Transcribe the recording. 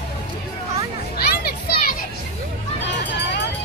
I'm excited.